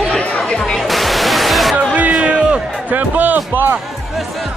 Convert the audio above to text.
This is the real Temple Bar. This is